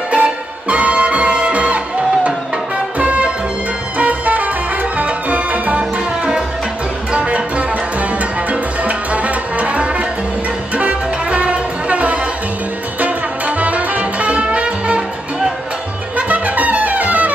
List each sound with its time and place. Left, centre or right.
0.1 s music: right
7.1 s music: right
13.6 s music: right
16.2 s music: right